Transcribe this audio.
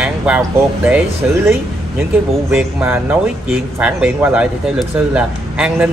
Vào cuộc để xử lý những cái vụ việc mà nói chuyện phản biện qua lại thì theo luật sư là an ninh.